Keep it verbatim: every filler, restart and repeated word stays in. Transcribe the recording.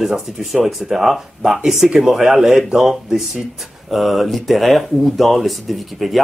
Des institutions, et cetera. Bah, et c'est que Montréal est dans des sites euh, littéraires ou dans les sites de Wikipédia.